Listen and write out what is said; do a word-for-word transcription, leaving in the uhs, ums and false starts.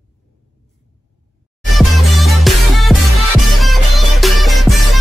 (no speech)